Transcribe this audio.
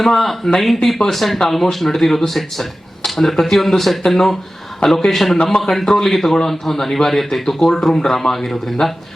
90% almost ನಡೆದಿರೋದು sets ಅಲ್ಲಿ. ಅಂದ್ರೆ ಪ್ರತಿಯೊಂದು ಸೆಟ್ ಅನ್ನು, ಆ ಲೊಕೇಶನ್ ನಮ್ಮ ಕಂಟ್ರೋಲಿಗೆ ತಗೊಳ್ಳುವಂಥ ಒಂದು ಅನಿವಾರ್ಯತೆ ಇತ್ತು, court room drama ಆಗಿರೋದ್ರಿಂದ.